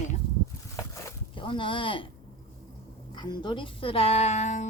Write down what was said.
오늘 간도리스랑